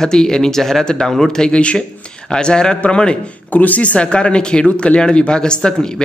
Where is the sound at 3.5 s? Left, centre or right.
Left.